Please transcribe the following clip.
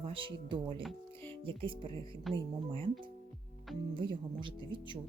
Вашій долі. Якийсь перехідний момент, ви його можете відчути.